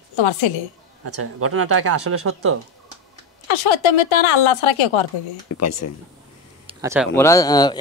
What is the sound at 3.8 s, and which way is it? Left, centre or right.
A woman's voice, left.